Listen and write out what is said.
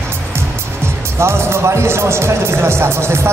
バウンスのバリエーションをしっかりと見せました。そして。